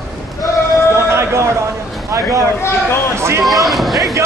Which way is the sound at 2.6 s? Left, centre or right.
Left.